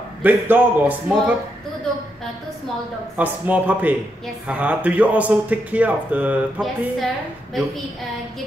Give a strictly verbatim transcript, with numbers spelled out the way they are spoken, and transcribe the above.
Big dog or small puppy? Two dog, uh, two small dogs. A small puppy. Yes, sir. Haha. Do you also take care of the puppy? Yes, sir. By You- feed, uh, give.